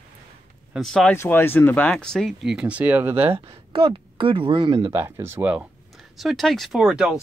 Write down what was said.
And size-wise in the back seat, you can see over there, got good room in the back as well. So it takes four adults.